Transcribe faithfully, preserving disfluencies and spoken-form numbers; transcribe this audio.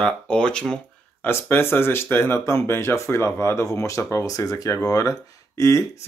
Tá ótimo. As peças externas também já foi lavada, eu vou mostrar para vocês aqui agora. E